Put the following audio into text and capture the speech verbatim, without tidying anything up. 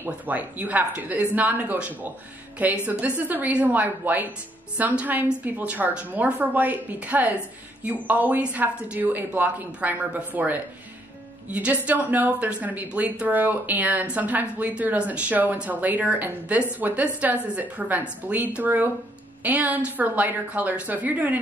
With white. You have to. It is non-negotiable. Okay, so this is the reason why white, sometimes people charge more for white, because you always have to do a blocking primer before it. You just don't know if there's gonna be bleed through, and sometimes bleed through doesn't show until later. And this, what this does is it prevents bleed through, and for lighter colors. So if you're doing